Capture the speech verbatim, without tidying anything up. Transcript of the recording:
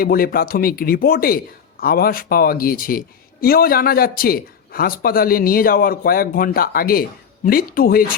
বলে প্রাথমিক রিপোর্টে আভাস পাওয়া গিয়েছে। এও জানা যাচ্ছে, হাসপাতালে নিয়ে যাওয়ার কয়েক ঘন্টা আগে মৃত্যু হয়েছে।